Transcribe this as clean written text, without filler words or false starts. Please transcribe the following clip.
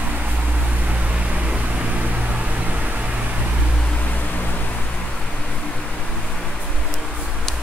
(no speech)